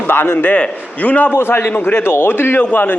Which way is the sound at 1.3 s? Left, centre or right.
Left.